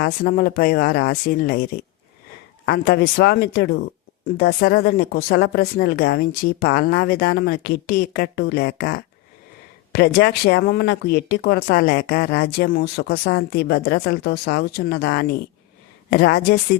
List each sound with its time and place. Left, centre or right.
0.0 s speech: left